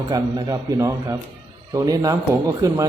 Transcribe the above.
กันนะครับ พี่น้องครับ ตรงนี้น้ำโขงก็ขึ้นมา